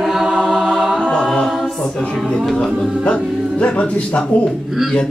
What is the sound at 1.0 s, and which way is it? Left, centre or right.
A capella, left.